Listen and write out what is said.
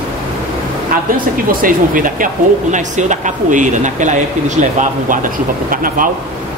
A dança que vocês vão ver daqui a pouco nasceu da capoeira. Naquela época eles levavam guarda-chuva para o carnaval.